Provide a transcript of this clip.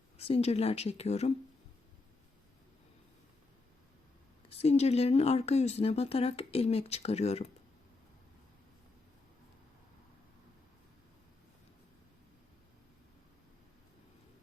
Zincirler çekiyorum. Zincirlerin arka yüzüne batarak ilmek çıkarıyorum.